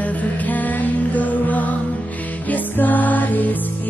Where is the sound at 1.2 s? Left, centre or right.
Left.